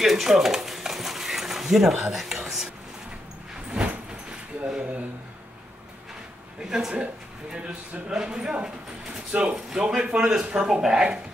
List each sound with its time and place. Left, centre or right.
0.0 s stir: centre
3.8 s door: right
6.6 s speech: centre
8.1 s speech: centre
9.3 s speech: right